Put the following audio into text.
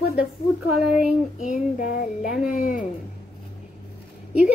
Put the food coloring in the lemon. You can